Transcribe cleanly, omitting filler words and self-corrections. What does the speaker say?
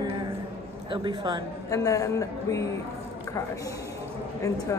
It'll be fun. And then we crash into